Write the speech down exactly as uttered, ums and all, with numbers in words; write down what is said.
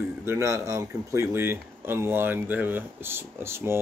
They're not um, completely unlined. They have a, a small